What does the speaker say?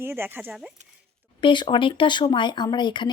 দিয়ে দেখা যাবে। বেশ অনেকটা সময় আমরা এখানে।